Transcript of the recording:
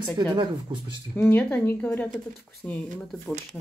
Одинаковый вкус почти. Нет, они говорят, этот вкуснее, им этот больше.